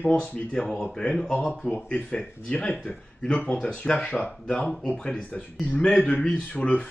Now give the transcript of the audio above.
Dépenses militaires européennes aura pour effet direct une augmentation d'achat d'armes auprès des États-Unis. Il met de l'huile sur le